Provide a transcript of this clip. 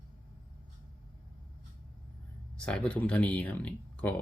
สายปทุมธานีครับนี่ก็